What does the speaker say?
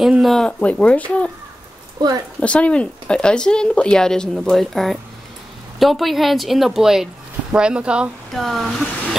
In the, wait, where is that? What? That's not even, is it in the blade? Yeah, it is in the blade. All right. Don't put your hands in the blade. Right, Mikal? Duh.